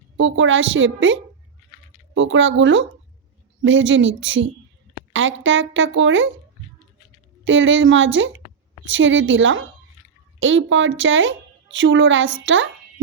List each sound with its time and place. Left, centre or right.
0.2 s a woman's voice: right
7.4 s a woman's voice: right